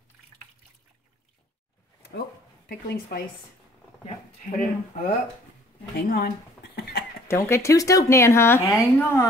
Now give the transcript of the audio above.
Oh, pickling spice. Yep. Put it up. Hang on. Don't get too stoked, Nan, huh? Hang on.